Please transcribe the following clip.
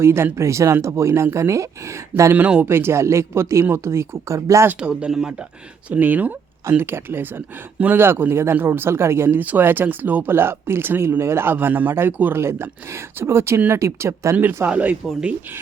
దాని ప్రెషర్ అంతా పోయినాకనే దాన్ని మనం ఓపెన్ చేయాలి, లేకపోతే ఏమవుతుంది, కుక్కర్ బ్లాస్ట్ అవుద్ది అన్నమాట. సో నేను అందుకే అట్లా వేసాను. మునగాకు ఉంది కదా, దాన్ని 2 సార్లు కడిగాను. ఇది సోయా చంక్స్ లోపల పీల్చిన నీళ్ళు ఉన్నాయి కదా, అవి అన్నమాట. అవి కూరలు వేద్దాం. సో ఇప్పుడు ఒక చిన్న టిప్ చెప్తాను, మీరు ఫాలో అయిపోండి.